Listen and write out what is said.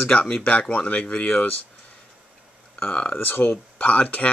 Got me back wanting to make videos. This whole podcast.